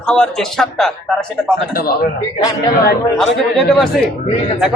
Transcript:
খাওয়ার যে স্বাদটা তারা সেটা পাবে না। আমি কি বুঝাতে পারছি? এখন?